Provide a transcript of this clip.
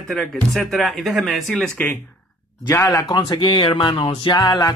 Etcétera, etcétera. Y déjenme decirles que ya la conseguí, hermanos, ya la